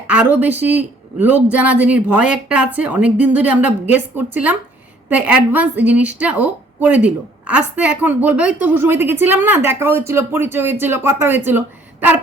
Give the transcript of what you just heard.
আরও বেশি লোক জানাজানির ভয় একটা আছে, অনেক দিন ধরে আমরা গেস করছিলাম, তাই অ্যাডভান্স জিনিসটা ও করে দিল। আসতে এখন বলবে ওই তো শ্বশুরবাড়িতে গেছিলাম না, দেখা হয়েছিল, পরিচয় হয়েছিল, কথা হয়েছিল। তারপর।